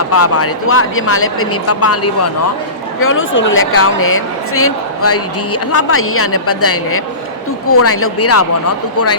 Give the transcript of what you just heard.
ပါပါတယ်။ သူကအပြင်မှာလည်းပိန်ပိန်ပပလေးပေါ့နော်။ပြောလို့ဆိုလို့လည်းကောင်းတယ်။စင်းဒီအလှပရေးရနဲ့ပတ်သက်ရင်လည်းသူကိုယ်တိုင်လုပ်ပေးတာပေါ့နော်။ သူကိုယ်တိုင်။